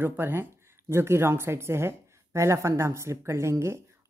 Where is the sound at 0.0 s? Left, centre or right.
Right.